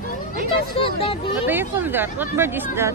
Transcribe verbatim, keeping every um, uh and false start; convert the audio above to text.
What is that, Daddy? What do you call that? What bird is that?